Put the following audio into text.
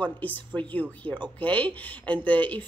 One is for you here, okay? And if